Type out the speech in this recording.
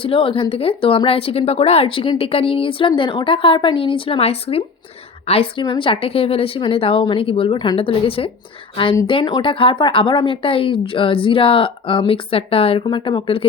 ছিল ওখান থেকে। তো আমরা চিকেন পাকোড়া আর চিকেন টিক্কা নিয়ে নিয়েছিলাম। দেন ওটা খাওয়ার পর নিয়ে নিয়েছিলাম ice cream. Ice cream আমি চারটে খেয়ে ফেলেছি, মানে তাও মানে কি বলবো, ঠান্ডা তো লেগেছে। অ্যান্ড then ওটা খাওয়ার পর আবার আমি একটা এই জিরা মিক্স একটা এরকম একটা মকটেল খেয়ে।